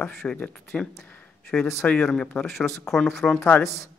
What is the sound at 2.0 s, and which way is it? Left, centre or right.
Speech, centre.